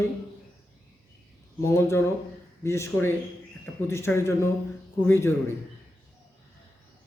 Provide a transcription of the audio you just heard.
মঙ্গলজনক, বিশেষ করে একটা প্রতিষ্ঠানের জন্য খুবই জরুরি।